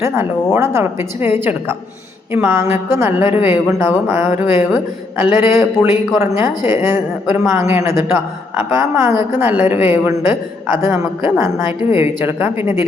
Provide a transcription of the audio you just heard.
നല്ലോണം തിളപ്പിച്ച് വേവിച്ചെടുക്കാം. ഈ മാങ്ങക്ക് നല്ലൊരു വേവുണ്ടാവും. ആ ഒരു വേവ് നല്ലൊരു പുളി കുറഞ്ഞ ഒരു മാങ്ങയാണിത് കേട്ടോ. അപ്പോൾ ആ മാങ്ങക്ക് നല്ലൊരു വേവുണ്ട്. അത് നമുക്ക് നന്നായിട്ട് വേവിച്ചെടുക്കാം. പിന്നെ ഇതിൽ